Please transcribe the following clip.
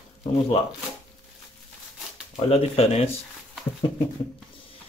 Vamos lá. Olha a diferença.